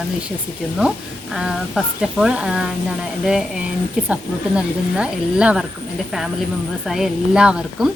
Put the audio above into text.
വിശ്വസിക്കുന്നു. First of all എന്താണ്, എനിക്ക് സപ്പോർട്ട് നൽകുന്ന എല്ലാവർക്കും, എന്റെ ഫാമിലി മെമ്പേഴ്സായ എല്ലാവർക്കും.